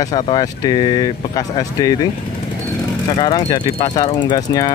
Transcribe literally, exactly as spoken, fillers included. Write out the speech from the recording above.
Atau S D, bekas S D itu. Sekarang jadi pasar unggasnya.